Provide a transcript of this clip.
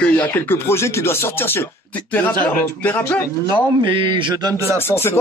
Qu'il y a quelques projets qui doivent sortir chez. T'es rappeur? T'es rappeur? Non, mais je donne de la force.